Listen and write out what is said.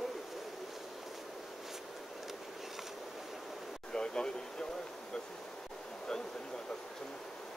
Tu l'as réparé pour lui dire, ouais, bah si, il t'a mis dans l'état de fonctionnement.